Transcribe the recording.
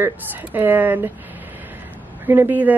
And we're gonna be